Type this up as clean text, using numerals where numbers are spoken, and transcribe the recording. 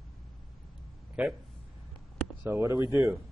Okay, so what do we do?